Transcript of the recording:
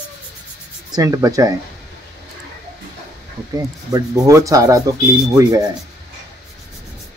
Saint बचा है। Okay, but बहुत सारा तो क्लीन हो ही गया है।